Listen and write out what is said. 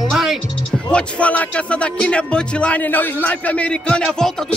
Online. Vou te falar que essa daqui não é punchline, não é o sniper americano, é a volta do